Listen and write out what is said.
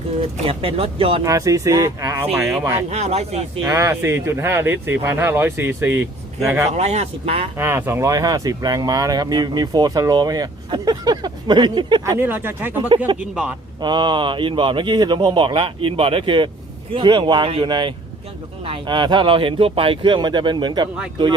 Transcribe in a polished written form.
คือเปรียบเป็นรถยนต์ RCC เอาใหม่เอาใหม่ 4,500 ซีซี 4.5 ลิตร 4,500 ซีซีนะครับ 250 ม้า 250 แรงม้านะครับ มี four slow ไหมเนี่ย อันนี้เราจะใช้คำว่าเครื่อง inboard inboard เมื่อกี้เห็นสมพงษ์บอกแล้ว inboard ก็คือเครื่องวางอยู่ใน เครื่องอยู่ข้างใน ถ้าเราเห็นทั่วไปเครื่องมันจะเป็นเหมือนกับตัว